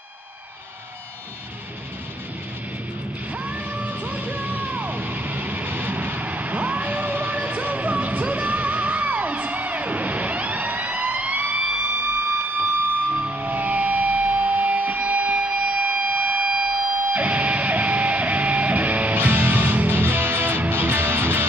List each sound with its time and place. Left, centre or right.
3.4 s music: right
13.0 s music: right
19.1 s music: right